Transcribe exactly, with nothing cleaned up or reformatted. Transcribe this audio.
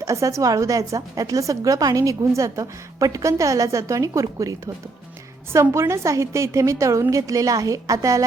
असाच वाळू द्यायचा. यातलं सगळं पाणी निघून जातं, पटकन तळला जातो आणि कुरकुरीत होतो. संपूर्ण साहित्य इथे मी तळून घेतलेलं आहे. आता याला.